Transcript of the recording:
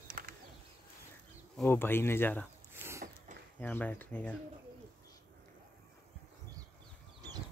ओ भाई नज़ारा यहाँ बैठने का।